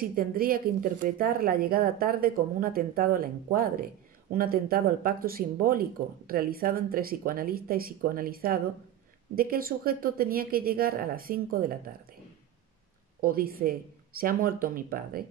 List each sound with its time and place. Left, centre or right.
0.1 s speech: right
13.2 s speech: right